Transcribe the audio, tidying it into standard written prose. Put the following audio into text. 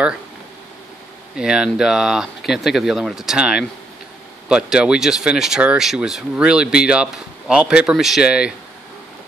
And I can't think of the other one at the time. But we just finished her. She was really beat up, all paper mache.